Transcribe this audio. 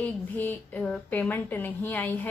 एक भी पेमेंट नहीं आई है।